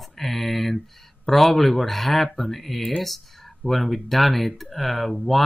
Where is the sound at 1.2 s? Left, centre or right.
Centre.